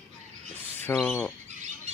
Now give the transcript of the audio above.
So.